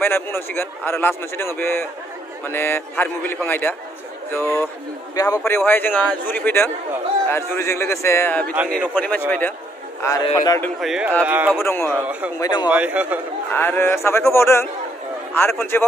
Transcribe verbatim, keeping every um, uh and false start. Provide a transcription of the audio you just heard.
होनना बुंनांसिगोन। आरो लास्ट मोनसे दङ बे माने हारिमु बिलिफां आयदा। ज' बे हाबाफारियावहाय जोंहा जुरि फैदों आरो जुरिजों लोगोसे बिथांनि न'खरनि मानसि फैदों आरो फादार दंफायो, बिफाबो दङ, फंबाय दङ आरो साबायखर बावदों आरो खनसेबाव।